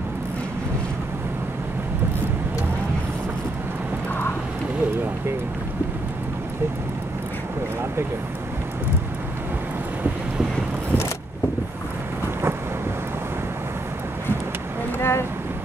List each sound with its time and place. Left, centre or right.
15.0 s boat: left